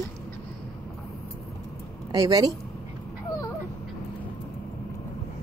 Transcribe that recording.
Are you ready?